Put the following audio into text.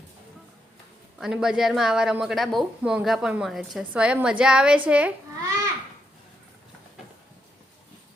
અને બજારમાં આવા રમકડા બહુ મોંઘા પણ મળે છે. સ્વયં, મજા આવે છે?